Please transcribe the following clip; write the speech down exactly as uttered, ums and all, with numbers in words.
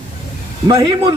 Mahimo.